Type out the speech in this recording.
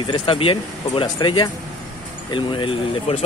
También, como la estrella, el esfuerzo.